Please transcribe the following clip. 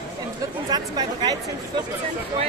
Im dritten Satz bei 13-14 vorher.